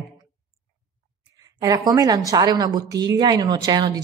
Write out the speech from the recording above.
Era come lanciare una bottiglia in un oceano di